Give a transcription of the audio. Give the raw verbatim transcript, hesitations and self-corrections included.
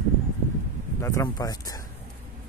La trampa esta.